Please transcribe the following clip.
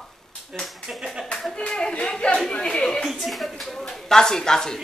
다시, 다시.